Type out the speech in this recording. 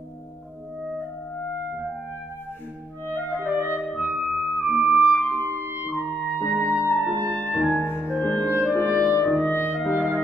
(no speech)